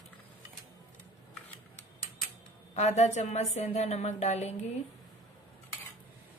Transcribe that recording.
आधा चम्मच सेंधा नमक डालेंगे।